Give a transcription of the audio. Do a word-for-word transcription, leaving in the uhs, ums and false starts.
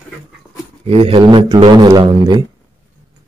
ఇది helmet loan ఇలా ఉంది.